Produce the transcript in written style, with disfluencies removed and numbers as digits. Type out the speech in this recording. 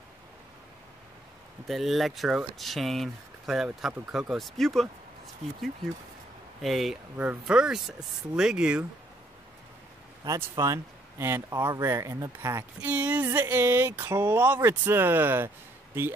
The Electro Chain. Play that with Tapu Koko. Spewpa. Spew, pew, pew. A reverse Sliggoo. That's fun. And our rare in the pack is a Clawitzer. The